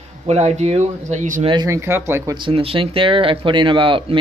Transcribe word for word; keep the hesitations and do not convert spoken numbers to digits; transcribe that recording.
What I do is I use a measuring cup like what's in the sink there. I put in about